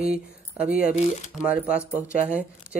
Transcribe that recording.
अभी अभी हमारे पास पहुंचा है।